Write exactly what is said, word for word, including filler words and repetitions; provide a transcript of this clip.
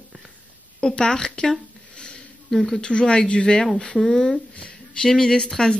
Au parc. Donc toujours avec du vert en fond. J'ai mis des strass.